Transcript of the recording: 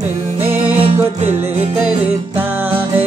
मिलने को दिल करता है।